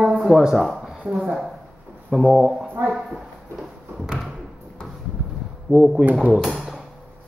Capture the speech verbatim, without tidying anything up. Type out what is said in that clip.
わかりました。すいません。どうも。はい。ウォークインクローゼット。